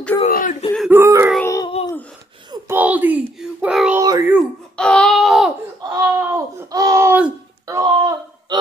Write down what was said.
Good. Baldi, where are you? Oh, oh, oh, oh.